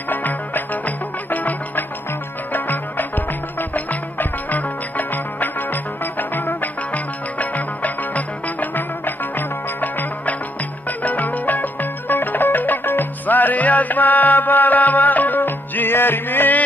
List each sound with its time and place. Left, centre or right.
0.1 s music: left